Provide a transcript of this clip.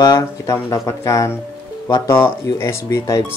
Kita mendapatkan watok USB Type-C.